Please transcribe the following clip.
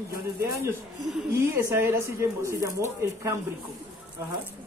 Millones de años. Y esa era se llamó el Cámbrico. Ajá.